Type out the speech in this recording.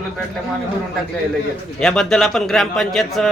भेटल्यामुळे आम्ही भरून टाकले आहे लगेच. याबद्दल आपण ग्रामपंचायत.